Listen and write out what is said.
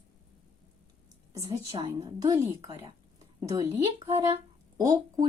Звичайно, до лікаря. До лікаря.